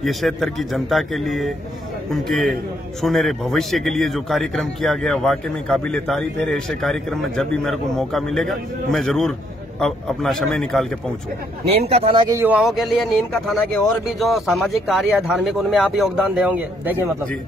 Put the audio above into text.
ये क्षेत्र की जनता के लिए, उनके सुनहरे भविष्य के लिए जो कार्यक्रम किया गया वाकई में काबिल तारीफ है। ऐसे कार्यक्रम में जब भी मेरे को मौका मिलेगा मैं जरूर अपना समय निकाल के पहुंचूंगा। नीम का थाना के युवाओं के लिए, नीम का थाना के और भी जो सामाजिक कार्य है धार्मिक, उनमें आप योगदान देंगे? देखिए मतलब। जी।